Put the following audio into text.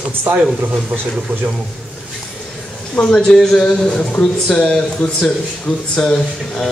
Odstają trochę od waszego poziomu. Mam nadzieję, że wkrótce.